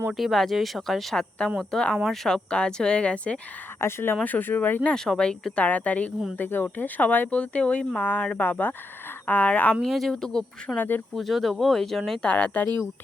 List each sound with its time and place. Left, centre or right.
0.1 s speech: centre
3.8 s speech: left
4.9 s speech: centre
5.6 s speech: left
9.8 s speech: centre
10.8 s speech: left
11.1 s speech: centre
12.2 s speech: centre